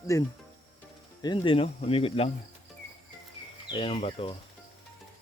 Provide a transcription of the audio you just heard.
Din. Ayun din, oh. Umikot lang. Ayan ang bato.